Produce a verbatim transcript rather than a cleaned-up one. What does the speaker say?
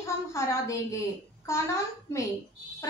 हम हरा देंगे। कानान में।